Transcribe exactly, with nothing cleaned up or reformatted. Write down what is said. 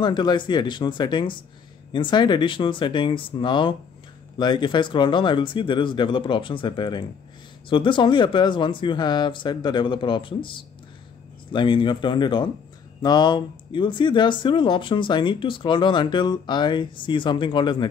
Until I see additional settings. Inside additional settings, now, like if I scroll down, I will see there is developer options appearing. So this only appears once you have set the developer options. I mean, you have turned it on. Now you will see there are several options. I need to scroll down until I see something called as